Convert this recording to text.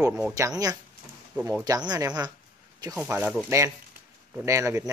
Ruột màu trắng nha, ruột màu trắng anh em ha, chứ không phải là ruột đen. Ruột đen là Việt Nam.